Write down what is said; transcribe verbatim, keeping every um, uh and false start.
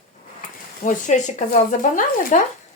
Ось, що я ще казала за банани, да?